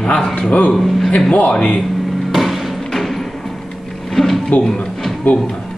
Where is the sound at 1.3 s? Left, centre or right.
Left.